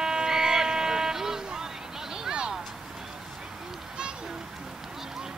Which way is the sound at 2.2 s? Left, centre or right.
Right.